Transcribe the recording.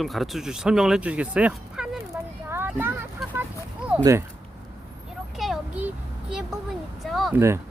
좀 설명을 해주시겠어요? 파는 먼저 땅을 파가지고 네. 이렇게 여기 뒤에 부분 있죠? 네.